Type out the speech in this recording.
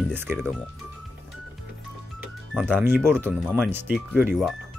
んですけれども、ダミーボルトのままにしていくよりは、